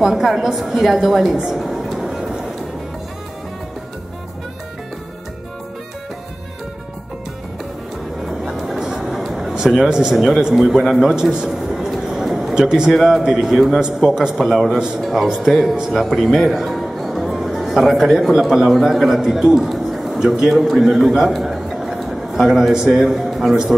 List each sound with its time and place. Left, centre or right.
0.0 s a woman's voice: centre
8.3 s vehicle: centre
9.8 s a man's voice: centre
10.1 s a man's voice: centre
11.1 s a sound: centre
12.6 s a man's voice: centre
12.9 s a man's voice: centre
13.7 s a man's voice: centre